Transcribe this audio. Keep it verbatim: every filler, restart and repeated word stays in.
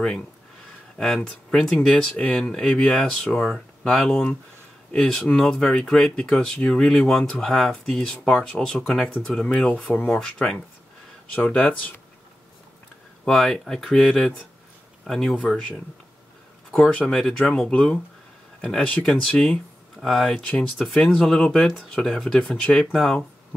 Ring. And printing this in A B S or nylon is not very great because you really want to have these parts also connected to the middle for more strength. So that's why I created a new version. Of course I made it Dremel blue, and as you can see I changed the fins a little bit so they have a different shape now.